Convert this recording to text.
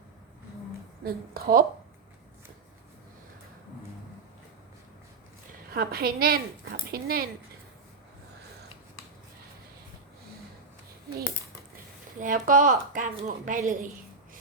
หนึ่งทบ พับให้แน่นพับให้แน่น นี่ แล้วก็กางออกได้เลย